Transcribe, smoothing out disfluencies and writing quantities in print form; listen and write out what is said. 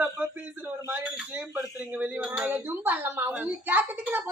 அப்ப பேசுற ஒரு மாதிரி சேம் படுத்துறீங்க வெளிய வந்து. எதுவும் பண்ணலம்மா, உங்க கேட்டதுக்கு நான்.